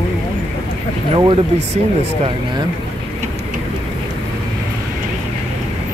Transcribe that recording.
Nowhere to be seen, this guy, man.